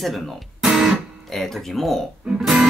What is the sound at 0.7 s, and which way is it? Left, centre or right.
Music, centre.